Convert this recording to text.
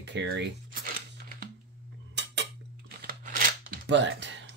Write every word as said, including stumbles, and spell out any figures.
Carry. But